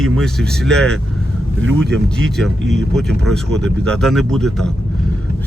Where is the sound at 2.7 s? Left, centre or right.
Centre.